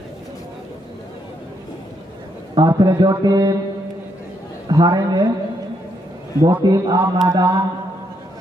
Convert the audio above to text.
और फिर जो टीम हारेंगे वो टीम आप मैदान।